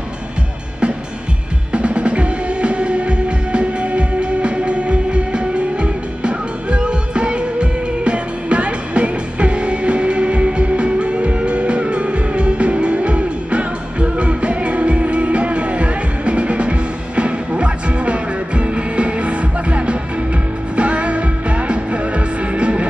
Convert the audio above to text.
What you wanna do is What's that? Find that person you